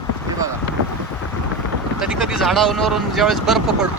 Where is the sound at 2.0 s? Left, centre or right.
Centre.